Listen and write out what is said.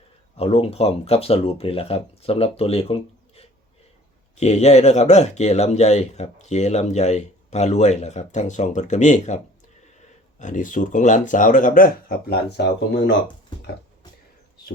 เอาลงพร้อมกับสรุปนี่แหละครับสำหรับตัวเลขของ เจใหญ่นะครับเด้อเจลำไยครับเจลำไยพารวยแหละครับทั้งสองเพิ่นก็มีครับ อันนี้สูตรของหลานสาวนะครับเด้อครับหลานสาวของเมืองนอกครับ